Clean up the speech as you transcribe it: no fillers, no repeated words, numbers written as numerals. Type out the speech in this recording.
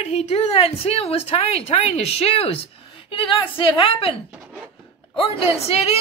Did he do that? And Cena was tying his shoes. He did not see it happen. Orton didn't see it.